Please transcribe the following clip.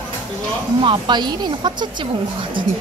엄마 아빠 1인 화채집 온 것 같은데.